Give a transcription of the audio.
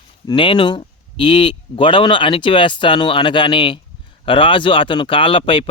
నేను ఈ గొడవను అణిచివేస్తాను అనగానే రాజు అతను కాళ్ళపై.